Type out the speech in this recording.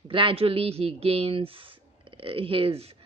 Gradually, he gains his